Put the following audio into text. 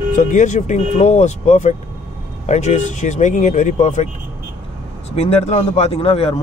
So gear shifting flow was perfect and she is making it very perfect. So இப்போ இந்த இடத்துல வந்து பார்த்தீங்கன்னா we are.